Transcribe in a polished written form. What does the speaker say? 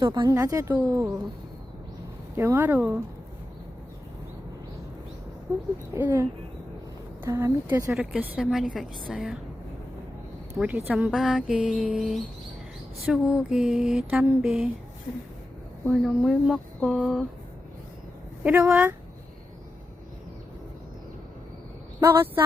또 밤낮에도 영하로 애들 다 밑에 저렇게 세 마리가 있어요. 우리 점박이, 수국이, 담비 오늘도 물 먹고 이리 와. 먹었어.